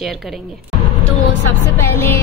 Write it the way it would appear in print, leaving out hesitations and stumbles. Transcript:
Share करेंगे। तो सबसे पहले।